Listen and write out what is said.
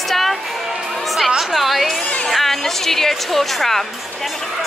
Stitch Live and the Studio Tour Tram.